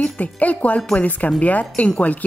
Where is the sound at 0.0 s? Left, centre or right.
Left.